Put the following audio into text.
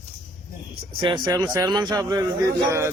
Chairman সাহেব যদি।